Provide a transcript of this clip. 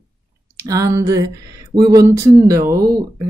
And we want to know